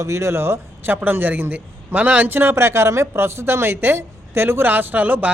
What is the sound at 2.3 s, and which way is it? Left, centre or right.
Speech, right.